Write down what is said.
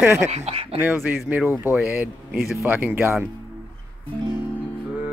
Millsy's middle boy Ed, he's a fucking gun.